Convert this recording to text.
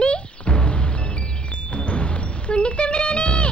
ഉണ്ണിത്തമ്പുരാനെ.